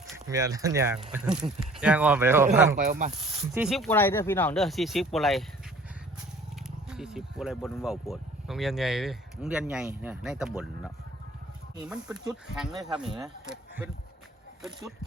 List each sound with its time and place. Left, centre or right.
0.3 s speech: centre
2.7 s speech: right
3.1 s speech: centre
6.9 s speech: centre